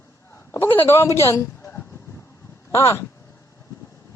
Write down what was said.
Ano ginagawa mo dyan? Ha?